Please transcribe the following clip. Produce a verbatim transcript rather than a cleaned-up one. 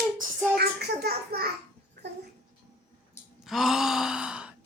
Çiçek. Arkadaşlar.